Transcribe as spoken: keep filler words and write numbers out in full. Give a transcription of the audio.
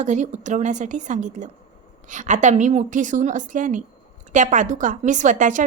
घरी उतरवण्यासाठी सांगितलं. आता मी मोठी सून असल्याने त्या पादुका मी स्वतःच्या.